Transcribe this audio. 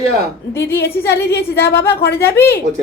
দিদি এসি চালিয়ে দিয়েছি, যা বাবা ঘরে যাবি।